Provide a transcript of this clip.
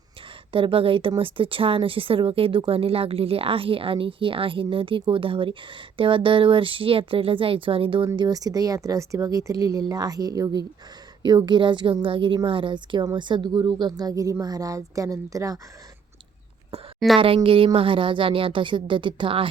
तर बघा इथं मस्त छान अशी सर्व काही दुकाने लागलेली आहे आणि ही आहे नदी गोदावरी. तेव्हा दरवर्षी यात्रेला जायचो आणि 2 दिवस तिथं यात्रा असते. बघा इथं लिहिलेलं आहे योगीराज गंगागिरी महाराज किंवा मग सद्गुरू गंगागिरी महाराज, त्यानंतर नारायणगिरी महाराज आणि आता सध्या तिथं आहे.